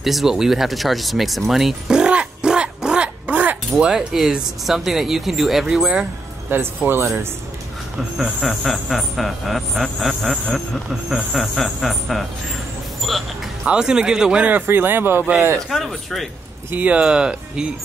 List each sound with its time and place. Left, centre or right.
0.0 s speech: centre
1.5 s music: centre
3.7 s speech: centre
6.5 s speech: right
8.2 s speech: centre
13.1 s music: centre
13.7 s speech: centre; by 15.2 s right
15.7 s speech: centre
16.7 s speech: centre